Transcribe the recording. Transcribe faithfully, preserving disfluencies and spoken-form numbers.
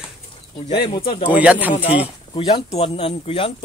Kuv dán thầm thì. Kuv dán tuần ăn, kuv dán.